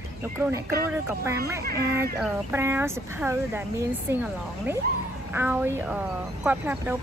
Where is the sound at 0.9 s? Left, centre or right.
Centre.